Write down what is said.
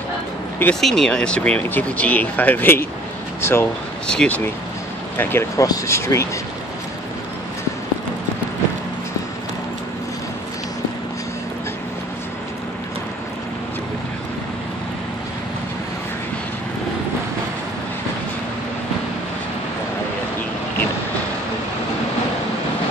You can see me on Instagram at GPG858. So, excuse me, gotta get across the street.